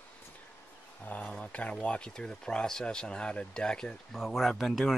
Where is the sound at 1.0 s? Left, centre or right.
Left.